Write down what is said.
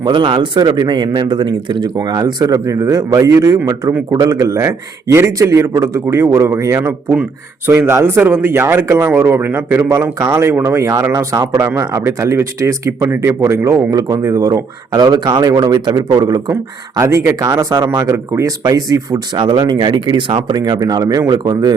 முதல்ல அல்சர் அப்படின்னா என்னன்றதை நீங்கள் தெரிஞ்சுக்கோங்க. அல்சர் அப்படின்றது வயிறு மற்றும் குடல்களில் எரிச்சல் ஏற்படுத்தக்கூடிய ஒரு வகையான புண். ஸோ இந்த அல்சர் வந்து யாருக்கெல்லாம் வரும் அப்படின்னா, பெரும்பாலும் காலை உணவை யாரெல்லாம் சாப்பிடாம அப்படியே தள்ளி வச்சுட்டே ஸ்கிப் பண்ணிட்டே போகிறீங்களோ உங்களுக்கு வந்து இது வரும். அதாவது காலை உணவை தவிர்ப்பவர்களுக்கும் அதிக காரசாரமாக இருக்கக்கூடிய ஸ்பைசி ஃபுட்ஸ் அதெல்லாம் நீங்கள் அடிக்கடி சாப்பிட்றீங்க அப்படின்னாலுமே உங்களுக்கு வந்து